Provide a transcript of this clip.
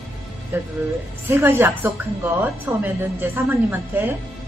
그 세 가지 약속한 것, 처음에는 이제 사모님한테.